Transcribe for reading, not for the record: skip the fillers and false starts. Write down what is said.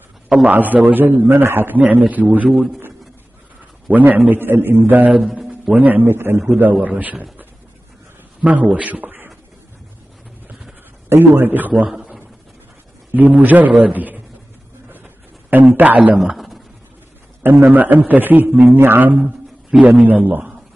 الله عز وجل منحك نعمة الوجود ونعمة الإمداد ونعمة الهدى والرشاد. ما هو الشكر؟ أيها الإخوة، لمجرد أن تعلم أن ما أنت فيه من نعم هي من الله.